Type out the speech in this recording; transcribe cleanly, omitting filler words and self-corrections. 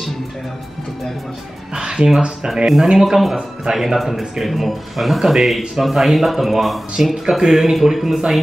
みたいなことってありました？ありましたね。何もかもがすごく大変だったんですけれども、中で一番大変だったのは、新企画に取り組む際。